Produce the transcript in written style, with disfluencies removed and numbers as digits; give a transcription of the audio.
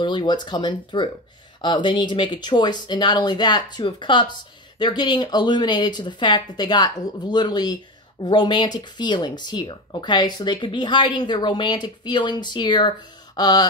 Literally what's coming through. They need to make a choice. And not only that, Two of Cups, they're getting illuminated to the fact that they got literally romantic feelings here, okay? So they could be hiding their romantic feelings here.